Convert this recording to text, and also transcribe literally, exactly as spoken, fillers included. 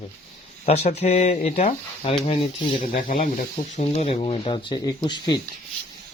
তার সাথে এটা আরেক ভাই নিচ্ছেন, যেটা দেখালাম, এটা খুব সুন্দর এবং এটা হচ্ছে একুশ ফিট।